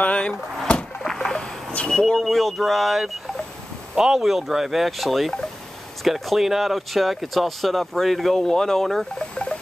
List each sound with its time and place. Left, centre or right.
0.0 s vehicle: left
1.0 s vehicle: centre
1.9 s speech: centre
2.2 s speech: centre
9.3 s music: centre